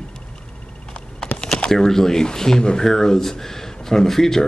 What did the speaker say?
They're originally a team of heroes from the future.